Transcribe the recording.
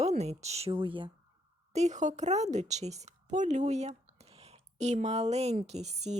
Не чує. Тихо крадучись, полює. І маленький сірий.